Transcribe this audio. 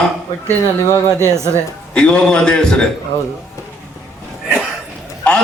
ಒಟ್ಟಿನಲ್ಲಿ ಇವಾಗ ಅದೇ ಹೆಸರೇ. ಇವಾಗೂ ಅದೇ ಹೆಸರೇ. ಹೌದು.